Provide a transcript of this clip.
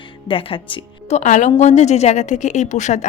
দেখাচ্ছি। তো আলমগঞ্জে যে জায়গা থেকে এই প্রসাদ